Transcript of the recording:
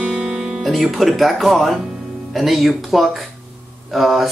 And then you put it back on, and then you pluck.